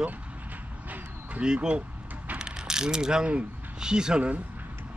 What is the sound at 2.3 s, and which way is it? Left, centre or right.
Mechanisms, centre.